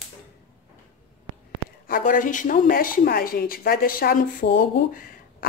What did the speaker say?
Agora a gente não mexe mais, gente. Vai deixar no fogo.